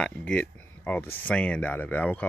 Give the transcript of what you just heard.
Get all the sand out of it. I would call